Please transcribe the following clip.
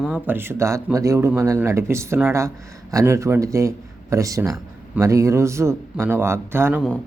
పరిశుద్ధాత్మ దేవుడు మనల్ని నడిపిస్తున్నాడా అనేటువంటిదే ప్రశ్న. మరి ఈరోజు మన వాగ్దానము.